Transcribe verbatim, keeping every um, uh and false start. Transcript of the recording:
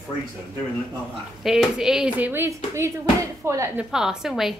Freezer and doing it like that. It is, it is. It, we, we, we did the foil out in the past, haven't we?